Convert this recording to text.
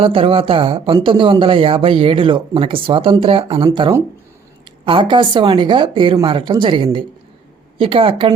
తరువాత 1957లో మనకి స్వాతంత్ర అనంతరం ఆకాశవాణిగా పేరు మారటం జరిగింది. ఇక అక్కడి